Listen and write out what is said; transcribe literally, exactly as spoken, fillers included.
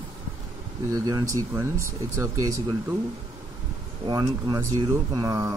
This is a given sequence x of k is equal to one comma zero comma.